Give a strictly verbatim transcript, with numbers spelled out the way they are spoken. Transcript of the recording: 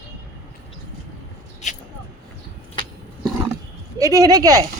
এটি হেনে কে?